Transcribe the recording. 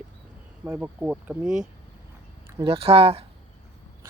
ใบมะกรูดก็มี เหลือข่า